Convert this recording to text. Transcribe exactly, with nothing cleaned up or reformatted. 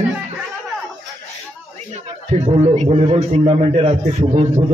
সেই ভলিবল টুর্নামেন্টের আজকে শুভ উদ্বোধন।